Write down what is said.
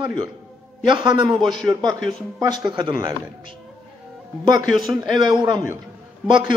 Arıyor. Ya hanımı boşuyor, bakıyorsun başka kadınla evlenmiş. Bakıyorsun eve uğramıyor. Bakıyorsun.